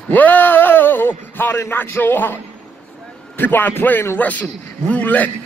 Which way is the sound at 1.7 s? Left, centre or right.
Left.